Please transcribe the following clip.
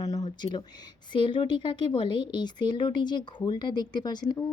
হচ্ছিল। সেল রুটি কাকে বলে? এই সেল রুটি যে ঘোলটা দেখতে পাচ্ছেন, ও।